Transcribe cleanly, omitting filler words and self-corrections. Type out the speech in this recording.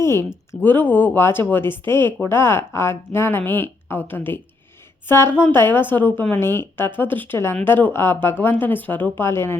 గురువు వాచ బోధిస్తే కూడా అజ్ఞానమే అవుతుంది. సర్వం దైవ స్వరూపమని, తత్వదృష్టిలందరూ ఆ భగవంతుని స్వరూపాలేనని.